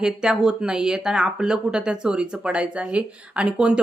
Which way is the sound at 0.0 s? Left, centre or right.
Centre.